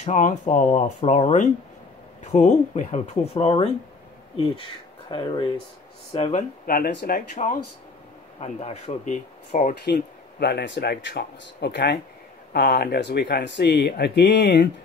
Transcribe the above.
For fluorine, 2, we have 2 fluorine, each carries 7 valence electrons, and that should be 14 valence electrons, okay? And as we can see again,